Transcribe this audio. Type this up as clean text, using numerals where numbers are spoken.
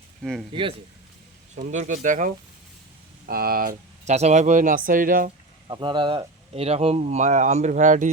ঠিক আছে, সুন্দর করে দেখাও। আর চাচা ভাই নার্সারিটা আপনারা এইরকম আমের ভ্যারাইটি।